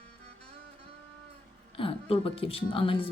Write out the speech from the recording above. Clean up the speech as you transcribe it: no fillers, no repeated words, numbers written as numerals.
Evet, dur bakayım şimdi analiz.